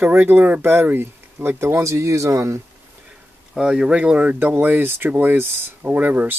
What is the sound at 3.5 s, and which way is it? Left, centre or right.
Speech, centre.